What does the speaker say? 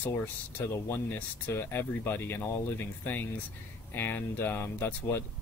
Source, to the oneness, to everybody and all living things. And that's what